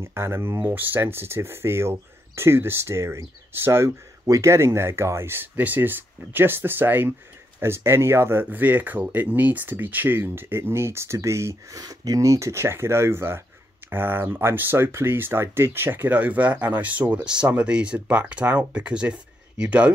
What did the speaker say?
And a more sensitive feel to the steering. So we're getting there, guys. This is just the same as any other vehicle. It needs to be tuned. It needs to be, you need to check it over. I'm so pleased I did check it over and I saw that some of these had backed out, because if you don't,